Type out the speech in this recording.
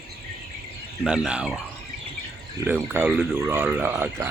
หน้าหนาว เริ่มเข้าฤดูร้อนแล้วอากาศ